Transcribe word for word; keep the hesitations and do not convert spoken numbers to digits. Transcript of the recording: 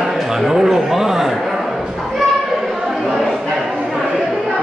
Manolo Mar.